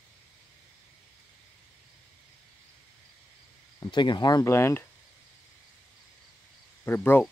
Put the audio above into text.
I'm thinking hornblende, but it broke.